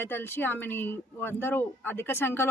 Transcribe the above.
తలిచి ఆమెని అందరూ అధిక సంఖ్యలో.